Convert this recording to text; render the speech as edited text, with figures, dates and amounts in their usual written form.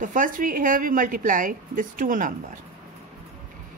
So first here we multiply this two number.